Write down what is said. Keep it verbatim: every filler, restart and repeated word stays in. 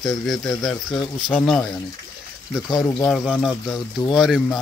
Te digre te derdixe wisa na yani. Di kar û bar dana diwarê.